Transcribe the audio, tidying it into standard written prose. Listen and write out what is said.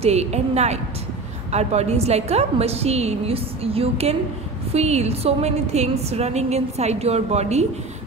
Day and night. Our body is like a machine. You can feel so many things running inside your body.